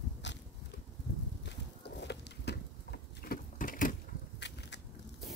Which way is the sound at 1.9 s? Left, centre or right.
Left.